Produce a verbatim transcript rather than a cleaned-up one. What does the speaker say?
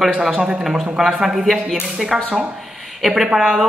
A las once tenemos Zoom con las franquicias y en este caso he preparado